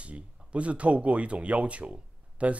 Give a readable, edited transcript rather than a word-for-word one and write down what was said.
不是透过一种要求，但是。